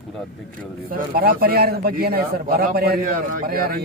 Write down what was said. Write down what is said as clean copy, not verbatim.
ಪುನಃ ಅದನ್ನೇ ಕೇಳಿದ್ರೆ. ಸರ್, ಬರ ಪರಿಹಾರದ ಬಗ್ಗೆ ಏನಾಯ್ತು ಸರ್? ಬರ ಪರಿಹಾರ.